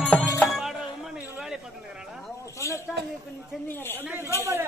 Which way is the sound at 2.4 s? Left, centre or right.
Left.